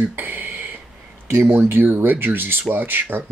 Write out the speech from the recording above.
Game Worn Gear red jersey swatch.